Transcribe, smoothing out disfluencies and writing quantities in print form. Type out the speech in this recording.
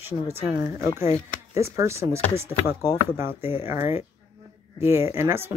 Return. Okay, this person was pissed the fuck off about that, all right? Yeah, and that's when